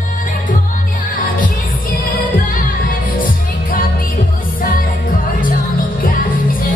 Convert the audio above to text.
보며 I kiss you bye. 실컷 비웃어라 꼴 좋으니까. 이제.